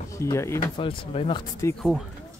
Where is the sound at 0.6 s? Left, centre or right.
Left.